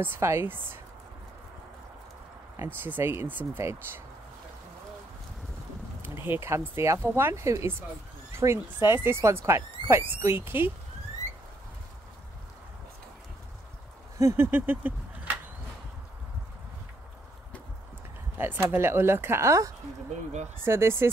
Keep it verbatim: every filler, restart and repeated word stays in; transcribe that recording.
Face. And she's eating some veg. And here comes the other one, who is Princess. This one's quite, quite squeaky. Let's have a little look at her. She's a mover. So this is